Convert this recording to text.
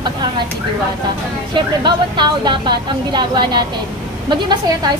Pag-angat ni Diwata. Siyempre, bawat tao dapat ang ginagawa natin, maging masaya tayo.